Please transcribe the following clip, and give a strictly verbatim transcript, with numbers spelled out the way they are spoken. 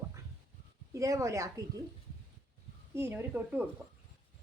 ഇതേപോലെ ആക്കിയിട്ട് ഇതിനൊരു കെട്ട് കൊടുക്കും.